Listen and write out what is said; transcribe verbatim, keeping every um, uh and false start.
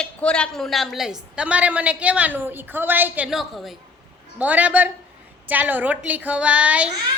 ખોરાકનું નામ લઈશ, તમારે મને કહેવાનું એ ખવાય કે ન ખવાય, બરાબર? ચાલો, રોટલી ખવાય?